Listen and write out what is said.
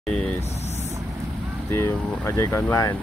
Tim ojek online.